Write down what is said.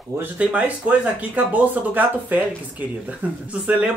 Hoje tem mais coisa aqui que a bolsa do gato Félix, querida. Se você lembra